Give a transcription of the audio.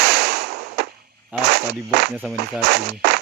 Apa dibuatnya sama ini satu ini?